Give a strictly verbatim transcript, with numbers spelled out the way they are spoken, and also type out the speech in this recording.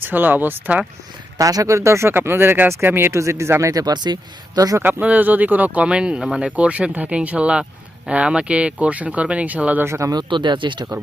হলো অবস্থা। তা আশা করি দর্শক, আপনাদের কাছকে আমি এ টু জেড জানাইতে পারছি। দর্শক, আপনাদের যদি কোনো কমেন্ট মানে কোশ্চেন থাকে, ইনশাল্লাহ আমাকে কোশ্চেন করবেন, ইনশাল্লাহ দর্শক, আমি উত্তর দেওয়ার চেষ্টা করব।